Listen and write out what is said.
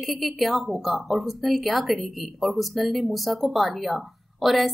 कि क्या होगा और हुस्नल क्या करेगी। और हुस्नल ने मूसा को पा लिया और।